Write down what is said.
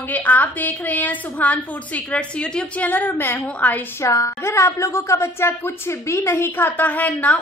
आप देख रहे हैं Subhan food secrets YouTube channel और मैं हूं आयशा। अगर आप लोगों का बच्चा कुछ भी नहीं खाता है, ना।